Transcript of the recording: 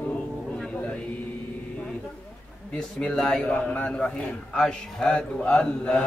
Bismillahirrahmanirrahim. Asyhadu an la